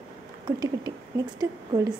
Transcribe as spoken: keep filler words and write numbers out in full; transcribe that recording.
குட்டி குட்டி. நெக்ஸ்ட்டு கொலுசு.